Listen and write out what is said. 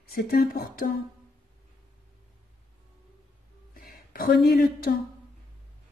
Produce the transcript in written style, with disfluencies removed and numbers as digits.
C'est important. Prenez le temps.